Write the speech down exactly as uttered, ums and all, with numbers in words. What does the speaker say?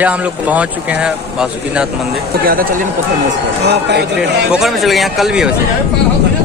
हम लोग पहुंच चुके हैं बासुकीनाथ मंदिर। तो क्या चलिए पोखर में, पोखर में चल गए यहाँ कल भी है वैसे।